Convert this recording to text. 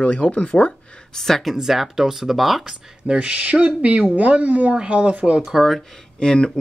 Really hoping for. Second Zapdos of the box. And there should be one more holofoil card in